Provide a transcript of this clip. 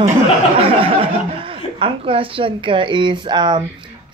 Ang question ko is,